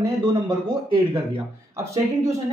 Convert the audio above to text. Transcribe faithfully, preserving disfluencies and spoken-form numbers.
ने दो नंबर को ऐड कर दिया। अब सेकंड क्वेश्चन।